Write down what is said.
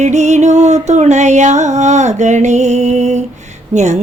വീടിനു തുണയാകണേ.